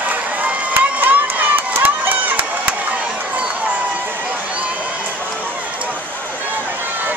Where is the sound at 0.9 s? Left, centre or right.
Right.